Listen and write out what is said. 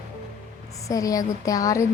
ಸರಿಯಾಗುತ್ತೆ. ಆರಿದ.